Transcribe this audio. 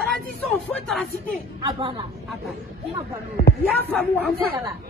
Transition fo transition. A banna, a banna, kuma banna. I y'a faamu wa? N fa?